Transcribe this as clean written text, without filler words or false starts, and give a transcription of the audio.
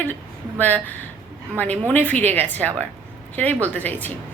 মানে মনে ফিরে গেছে আবার, সেটাই বলতে চাইছি।